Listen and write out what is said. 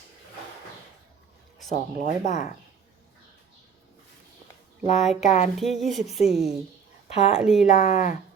200 บาท รายการที่ 24 พระลีลา